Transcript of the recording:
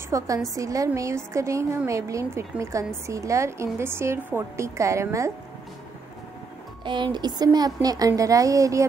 For concealer मैं use कर रही हूँ Maybelline Fit Me concealer in the shade 40 caramel and इसे मैं अपने under eye area.